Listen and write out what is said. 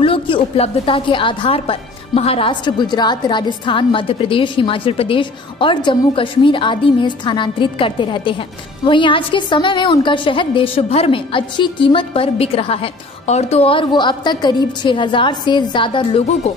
फूलों की उपलब्धता के आधार पर महाराष्ट्र, गुजरात, राजस्थान, मध्य प्रदेश, हिमाचल प्रदेश और जम्मू कश्मीर आदि में स्थानांतरित करते रहते हैं। वहीं आज के समय में उनका शहद देश भर में अच्छी कीमत पर बिक रहा है और तो और वो अब तक करीब 6000 से ज्यादा लोगों को।